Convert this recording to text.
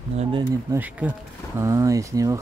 Надо немножко. Из него.